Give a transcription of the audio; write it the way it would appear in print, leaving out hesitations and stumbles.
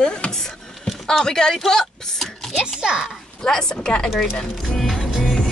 Aren't we, girly pops? Yes, sir. Let's get a grooving.